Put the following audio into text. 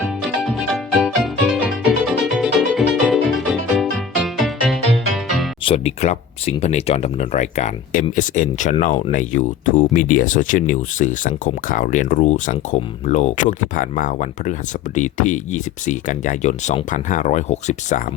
สวัสดีครับ สิงห์พเนจรดำเนินรายการ MSN Channel ใน YouTube Media Social News สื่อสังคมข่าวเรียนรู้สังคมโลก ช่วงที่ผ่านมาวันพฤหัสบดีที่ 24 กันยายน 2563